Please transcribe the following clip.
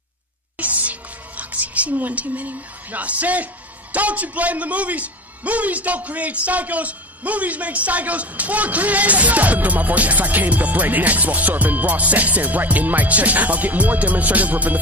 Sick fucks, you've seen one too many movies. Now, see? Don't you blame the movies. Movies don't create psychos. Movies make psychos more creative. Stepping through my vortex, I came to break necks while serving raw sex and right in my chest. I'll get more demonstrative, ripping the